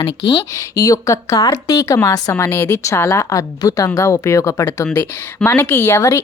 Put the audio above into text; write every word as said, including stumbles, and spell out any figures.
ఈ యొక్క కార్తీక మాసం అనేది చాలా అద్భుతంగా ఉపయోగపడుతుంది. మనకి ఎవరి